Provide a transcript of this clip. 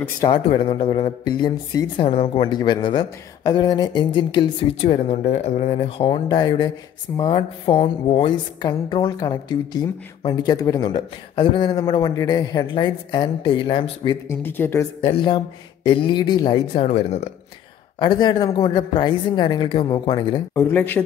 Start വരുന്നുണ്ട്. അതുപോലെ തന്നെ പില്യൻ സീറ്റ്സ് ആണ് നമുക്ക് വണ്ടിക്ക് വരുന്നത്. അതുപോലെ തന്നെ engine kill switch വരുന്നുണ്ട്. അതുപോലെ തന്നെ ഹോണ്ടായുടെ smart phone voice control കണക്ടിവിറ്റിയും വണ്ടിക്കകത്ത് വരുന്നുണ്ട്. അതുപോലെ തന്നെ നമ്മുടെ വണ്ടിയുടെ headlights and tail lamps with indicators എല്ലാം LED lights ആണ് വരുന്നത്. അടുത്തതായിട്ട് നമുക്ക് വണ്ടിയുടെ പ്രൈസും കാര്യങ്ങളൊക്കെ ഒന്ന് നോക്കുവാണെങ്കിൽ ഒരു ലക്ഷത്തി